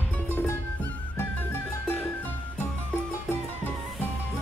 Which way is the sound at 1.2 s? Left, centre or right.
Left.